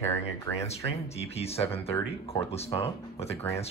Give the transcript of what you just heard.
Pairing a Grandstream DP730 cordless phone with a